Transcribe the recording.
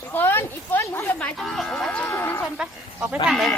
เฟิร์นอีเฟิร์นมึงไปหมายจังหวะ ไปน้ำเพิ่นไป ออกไปทางไหน